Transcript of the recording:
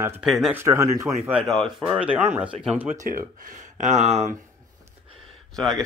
Have to pay an extra $125 for the armrest. It comes with two. So I guess.